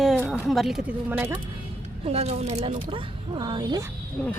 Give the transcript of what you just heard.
ಬರ್ಲಿಕ್ಕತ್ತಿದ್ವು ಮನ್ಯಾಗ. ಹಂಗಾಗಿ ಅವನ್ನೆಲ್ಲನೂ ಕೂಡ ಇಲ್ಲಿ.